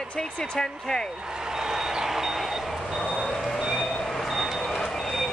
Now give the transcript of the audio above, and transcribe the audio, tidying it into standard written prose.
It takes you 10K.